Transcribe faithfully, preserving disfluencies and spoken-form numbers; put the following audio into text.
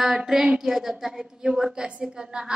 Train किया जाता है कि ये वर्क कैसे करना है।